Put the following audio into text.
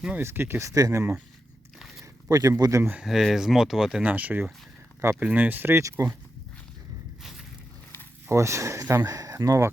Ну і скільки встигнемо. Потім будемо змотувати нашою капельною стрічку. Ось там нова.